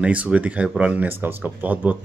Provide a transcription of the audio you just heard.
नई सुबह दिखाई ऊपर वाले ने, इसका उसका बहुत बहुत।